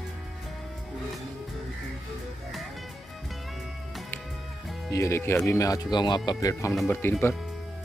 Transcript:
ये देखिए, अभी मैं आ चुका हूँ आपका प्लेटफॉर्म नंबर 3 पर।